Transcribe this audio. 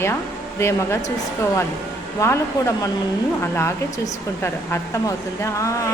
ప్రేమగా చూసుకోవాలి. వాళ్ళు కూడా మనల్ని అలాగే చూసుకుంటారు. అర్థమవుతుందా?